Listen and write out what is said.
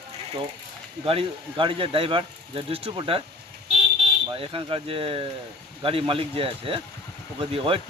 তো গাড়ি যে ড্রাইভার, যে ডিস্ট্রিবিউটার বা এখানকার যে গাড়ি মালিক যে আছে, ওকে দিয়ে ওয়েট।